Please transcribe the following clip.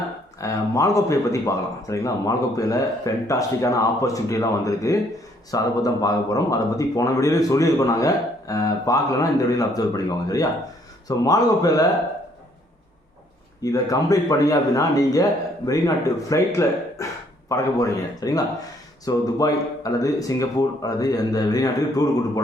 மால்கோப்பையை பற்றி பார்க்கலாம், சரிங்களா? மால்கோப்பையில் ஃபென்டாஸ்டிக்கான ஆப்பர்ச்சுனிட்டிலாம் வந்திருக்கு. ஸோ அதை பற்றி தான் பார்க்க போகிறோம். அதை பற்றி போன வீடியோலையும் சொல்லியிருக்கோம் நாங்கள். பார்க்கலன்னா இந்த வீடியோவில் அப்சர்வ் பண்ணிக்கோங்க, சரியா? ஸோ மால்கோப்பையில் இதை கம்ப்ளீட் பண்ணீங்க அப்படின்னா நீங்கள் வெளிநாட்டு ஃப்ளைட்டில் பறக்க போகிறீங்க, சரிங்களா? ஸோ துபாய் அல்லது சிங்கப்பூர் அல்லது அந்த வெளிநாட்டுக்கு டூர் கூட்டு.